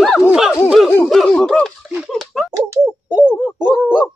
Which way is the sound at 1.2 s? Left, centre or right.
Centre.